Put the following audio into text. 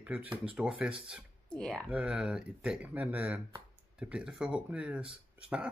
Blev til den store fest i dag, men det bliver det forhåbentlig snart.